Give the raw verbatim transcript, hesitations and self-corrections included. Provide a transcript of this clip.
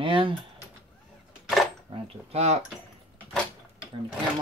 In, run it to the top, turn the camera.